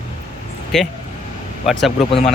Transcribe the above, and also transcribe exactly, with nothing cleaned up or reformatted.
Okay, WhatsApp group ఉంది మన.